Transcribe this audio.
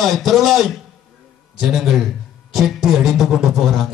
திரளாய் ஜனங்கள் கெட்டு அழிந்து கொண்டு போறாங்க.